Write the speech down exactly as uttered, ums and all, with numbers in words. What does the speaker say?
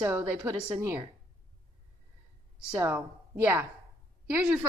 So they put us in here. So, yeah. Here's your